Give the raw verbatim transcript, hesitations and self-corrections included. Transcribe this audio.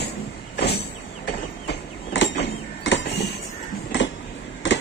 (no speech)